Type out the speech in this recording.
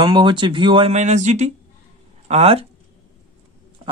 লম্ব হচ্ছে VY minus GT আর।